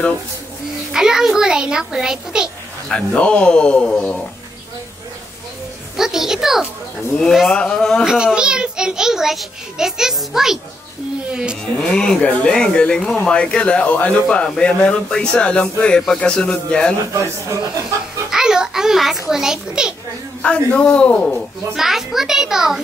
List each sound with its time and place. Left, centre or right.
0.9 s a child's voice: centre
3.2 s speech: centre
5.9 s a child's voice: centre
7.5 s speech: centre
8.0 s a child's voice: centre
11.8 s speech: centre
17.1 s speech: right
18.3 s a child's voice: centre
20.4 s speech: centre
21.7 s a child's voice: centre